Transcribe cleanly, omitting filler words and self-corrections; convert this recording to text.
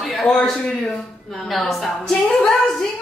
Or should we do? No, just that one. Jingle bells, jingle.